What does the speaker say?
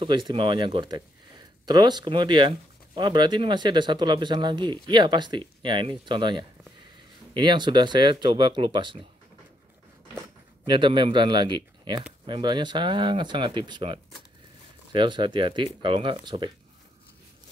Keistimewaannya Gore-Tex. Terus kemudian, wah berarti ini masih ada satu lapisan lagi. Iya pasti. Ya ini contohnya. Ini yang sudah saya coba kelupas nih. Ini ada membran lagi ya. Membrannya sangat-sangat tipis banget. Saya harus hati-hati kalau nggak sobek.